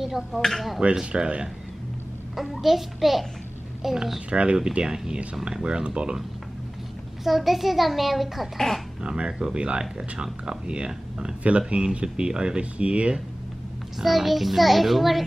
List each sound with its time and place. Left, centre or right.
0.0 s speech: centre
0.4 s a child's voice: centre
1.0 s speech: right
2.5 s a child's voice: centre
4.3 s speech: right
4.7 s speech: centre
7.2 s a child's voice: centre
8.5 s speech: centre
9.0 s speech: right
13.9 s a child's voice: centre